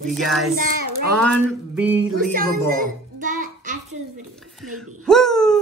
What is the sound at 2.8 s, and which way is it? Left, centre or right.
Child singing, right.